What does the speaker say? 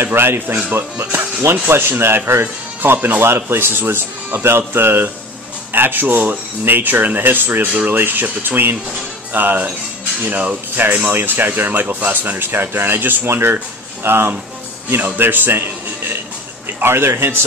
Variety of things, but one question that I've heard come up in a lot of places was about the actual nature and the history of the relationship between, you know, Carey Mulligan's character and Michael Fassbender's character. And I just wonder, you know, they're saying, are there hints